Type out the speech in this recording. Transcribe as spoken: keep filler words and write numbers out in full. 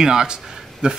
Inox. The